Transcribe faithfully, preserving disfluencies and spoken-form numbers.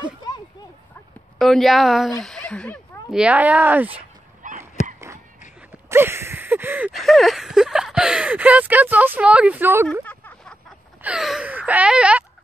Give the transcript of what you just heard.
Und ja. Ja, ja. Er ist ganz aufs Maul geflogen. Ey,